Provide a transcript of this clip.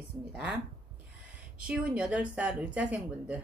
있습니다. 58살 을사생분들.